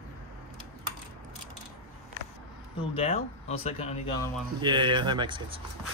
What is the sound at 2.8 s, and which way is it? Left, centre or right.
Speech, centre.